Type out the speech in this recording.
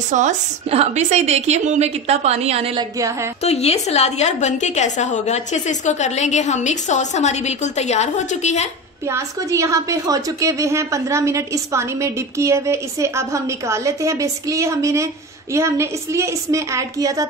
Sauce. अभी से ही देखिए मुंह में कितना पानी आने लग गया है। तो ये सलाद यार बन के कैसा होगा, अच्छे से इसको कर लेंगे हम मिक्स। सॉस हमारी बिल्कुल तैयार हो चुकी है। प्याज को जी यहाँ पे हो चुके हुए हैं 15 मिनट इस पानी में डिप किए हुए। इसे अब हम निकाल लेते हैं। बेसिकली ये हमने इसलिए इसमें ऐड किया था।